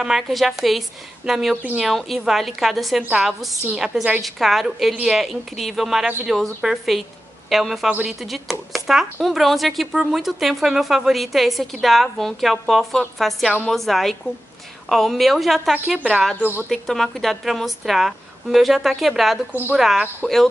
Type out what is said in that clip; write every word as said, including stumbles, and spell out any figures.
A marca já fez, na minha opinião, e vale cada centavo, sim. Apesar de caro, ele é incrível, maravilhoso, perfeito. É o meu favorito de todos, tá? Um bronzer que por muito tempo foi meu favorito é esse aqui da Avon, que é o Pó Facial Mosaico. Ó, o meu já tá quebrado, eu vou ter que tomar cuidado pra mostrar. O meu já tá quebrado com buraco. Eu